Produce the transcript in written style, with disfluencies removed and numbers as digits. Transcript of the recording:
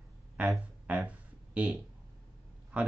FFA. How